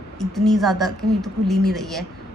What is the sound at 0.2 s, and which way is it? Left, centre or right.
A woman's voice, centre.